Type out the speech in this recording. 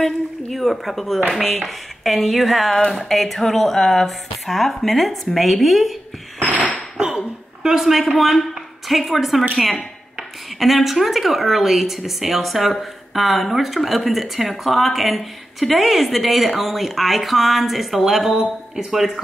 You are probably like me, and you have a total of 5 minutes, maybe. Throw some makeup on, take Ford to summer camp, and then I'm trying to go early to the sale. So Nordstrom opens at 10 o'clock, and today is the day that only Icons is the level, is what it's called.